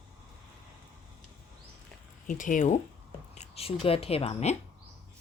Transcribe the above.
ဒီထဲကို sugar ထည့်ပါမယ်။